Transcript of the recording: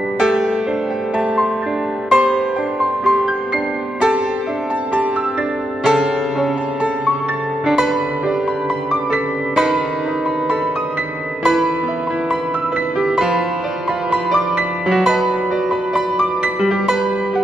(no speech)